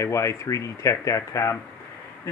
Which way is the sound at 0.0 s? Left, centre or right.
Left.